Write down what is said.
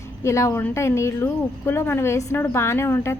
ఇలా ఉంటాయి నీళ్ళు. ఉక్కులో మనం వేసినప్పుడు బాగానే ఉంటాయి.